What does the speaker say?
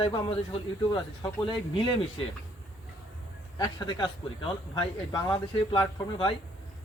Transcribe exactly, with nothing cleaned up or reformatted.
চাইবো আমাদের সকল ইউটিউবার আছে সকলেই মিলেমিশে একসাথে কাজ করি, কারণ ভাই এই বাংলাদেশের প্ল্যাটফর্মে ভাই।